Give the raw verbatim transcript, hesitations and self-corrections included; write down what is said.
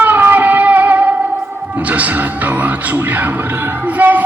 जसा तवा चुल्ह्यावर. जसा.